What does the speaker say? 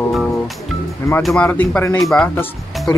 May mga dumarating pa rin na iba, tapos tuloy.